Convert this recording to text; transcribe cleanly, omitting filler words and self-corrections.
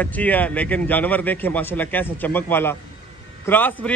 अच्छी है, लेकिन जानवर देखे माशाल्लाह कैसा चमक वाला क्रॉस।